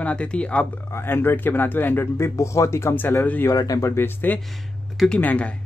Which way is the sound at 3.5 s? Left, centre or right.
Left.